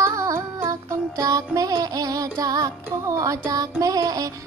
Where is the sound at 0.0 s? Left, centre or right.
Right.